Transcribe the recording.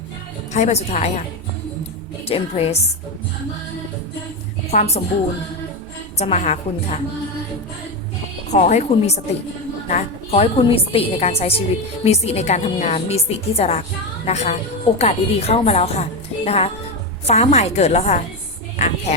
ไพ่ใบสุดท้ายค่ะ The Empress ความสมบูรณ์ จะมาหาคุณค่ะ ขอให้คุณมีสตินะ ขอให้คุณมีสติในการใช้ชีวิต มีสติในการทำงาน มีสติที่จะรักนะคะ โอกาสดีๆเข้ามาแล้วค่ะนะคะ ฟ้าใหม่เกิดแล้วค่ะ อ่ะแถม